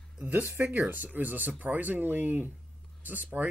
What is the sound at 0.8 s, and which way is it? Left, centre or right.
Speech, right.